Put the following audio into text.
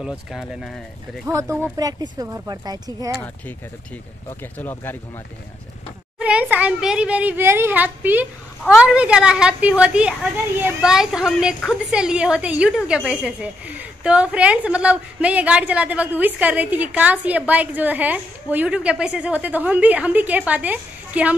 Clutch कहाँ लेना है, ब्रेक। हाँ तो वो प्रैक्टिस पे भर पड़ता है, ठीक है। हाँ ठीक है, तो ठीक है, ओके चलो अब गाड़ी घुमाते हैं यहाँ से। Friends I am very very very happy, और भी ज़्यादा हैप्पी होती अगर ये बाइक हमने खुद से लिए होते यूट्यूब के पैसे से। तो फ्रेंड्स मतलब मैं ये गाड़ी चलाते वक्त विश कर रही थी कि काश ये बाइक जो है वो यूट्यूब के पैसे से होते तो हम भी कह पाते कि हम।